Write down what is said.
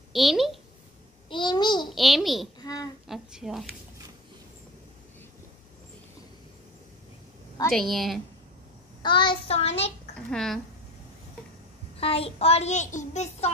Any? Amy. Amy. हाँ। अच्छा चाहिए। और सोनिक। हाँ। हाँ, और ये।